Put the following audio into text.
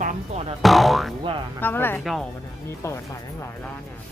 ปั๊มปตทหรือว่ามัน ปั๊มอะไร เทอร์มินอลมันเนี่ยมีเปิดใหม่ทั้งหลายร้านเนี่ย